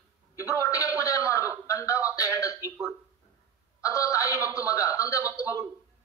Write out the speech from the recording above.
ಇಬ್ರು ಒಟ್ಟಿಗೆ ಪೂಜೆಯನ್ನು ಮಾಡ್ಬೇಕು, ಗಂಡ ಮತ್ತೆ ಹೆಂಡತಿ ಇಬ್ಬರು, ಅಥವಾ ತಾಯಿ ಮತ್ತು ಮಗ, ತಂದೆ ಮತ್ತು ಮಗಳು.